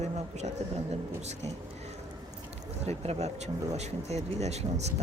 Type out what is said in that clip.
Małgorzaty Brandenburskiej, której prababcią była święta Jadwiga Śląska.